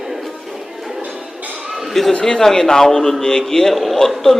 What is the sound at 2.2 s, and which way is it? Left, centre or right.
A man's voice, centre.